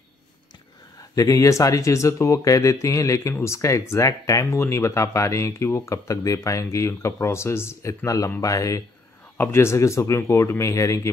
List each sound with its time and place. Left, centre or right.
1.1 s speech: left
9.4 s speech: left